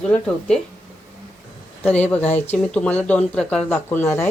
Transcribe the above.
बाजूला ठेवते. तर हे बघा, ह्याचे मी तुम्हाला दोन प्रकार दाखवणार आहे.